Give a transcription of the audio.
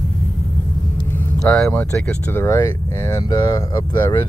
All right, I'm gonna take us to the right and up that ridge.